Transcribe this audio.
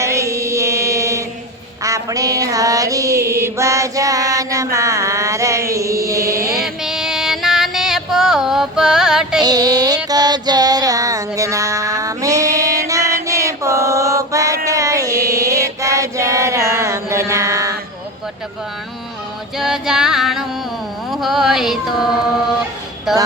રહીએ, આપણે હરિ ભજનમાં રહીએ. મેનાને પોપટ એક જ રંગના, મેનાને પોપટ એક જ રંગના. પોપટપણું જ જાણવું હોય તો.